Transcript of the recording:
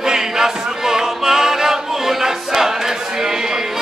Τι να σου πω, μάνα μου, να σ' αρέσει.